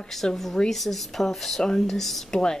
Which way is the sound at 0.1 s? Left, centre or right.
Centre.